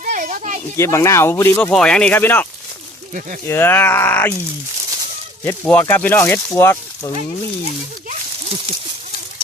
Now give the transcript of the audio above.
เก็บบักนาวพอดีบ่พออย่างนี้ครับพี่น้อง เอ้ย เห็ดปวกครับพี่น้องเห็ดปวกปื้ย